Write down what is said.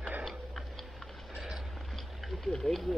If your legs.